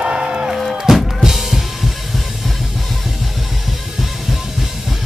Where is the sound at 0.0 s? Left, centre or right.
Right.